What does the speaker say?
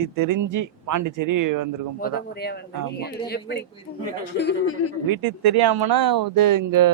தெரிஞ்சு பாண்டிச்சேரி வந்திருக்கோம் இப்பதான். முத முறையா வந்திருக்கீங்க. எப்படி? வீட்டுக்கு தெரியாமனா இது இங்க.